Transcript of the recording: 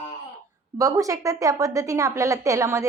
बघू शकता त्या पद्धतीने आपल्याला तेलामध्ये.